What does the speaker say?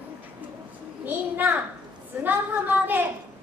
みんな砂浜で。